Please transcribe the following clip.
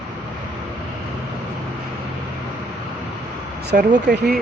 सर्व काही.